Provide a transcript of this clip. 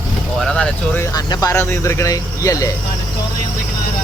ഓരോ തലച്ചോറ് അന്നെ പാരാ നിയന്ത്രിക്കണേ ഈ അല്ലേ? തലച്ചോറ് നിയന്ത്രിക്കണ.